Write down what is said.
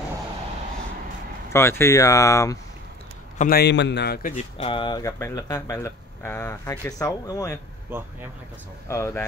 Rồi thì hôm nay mình có dịp gặp bạn Lực ha, bạn Lực 2K6 đúng không em? Vâng, em 2K6. Đã.